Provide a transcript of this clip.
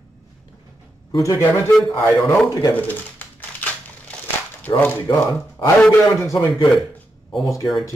Who took Edmonton? I don't know who took Edmonton. They're obviously gone. I will get Edmonton something good. Almost guaranteed.